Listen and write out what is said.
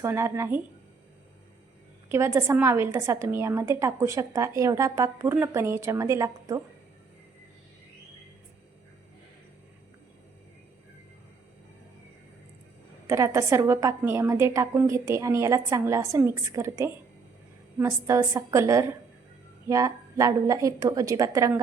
होणार नाही किंवा जसा मावेल तसा तुम्ही यामध्ये टाकू शकता. एवढा पाक पूर्णपणे याच्यामध्ये लागतो. तर आता सर्व पाक मी यामध्ये टाकून घेते आणि याला चांगलं असं मिक्स करते. मस्त असा कलर या लाडूला येतो, अजिबात रंग.